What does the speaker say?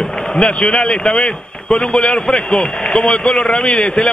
Nacional esta vez con un goleador fresco como el Colo Ramírez.